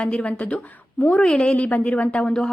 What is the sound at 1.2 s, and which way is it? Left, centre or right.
Speech, centre.